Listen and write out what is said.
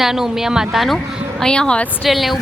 ઉમિયા માતાનું. અહીંયા હોસ્ટેલ ને એવું.